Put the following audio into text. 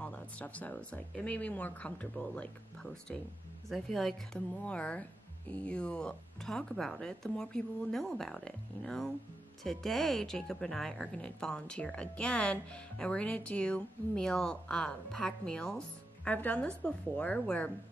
All that stuff. So I was like, it made me more comfortable like posting, because I feel like the more you talk about it, the more people will know about it, you know? Today, Jacob and I are gonna volunteer again, and we're gonna do pack meals. I've done this before where